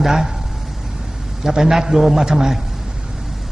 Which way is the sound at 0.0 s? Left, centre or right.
Centre.